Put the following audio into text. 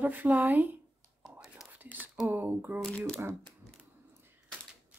Butterfly. Oh, I love this. Oh, girl, you are.